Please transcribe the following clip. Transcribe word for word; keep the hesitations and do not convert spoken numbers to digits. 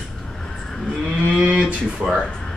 Mm, too far.